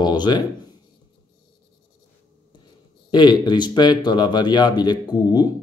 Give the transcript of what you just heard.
Cose e rispetto alla variabile Q.